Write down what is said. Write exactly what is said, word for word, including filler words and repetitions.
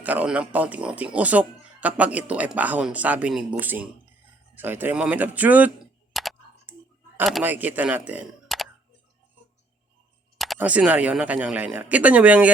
Nagkaroon ng paunting-unting usok kapag ito ay paahon, sabi ni Bossing. So ito yung moment of truth. At makikita natin ang senaryo ng kanyang liner. Kita nyo ba yung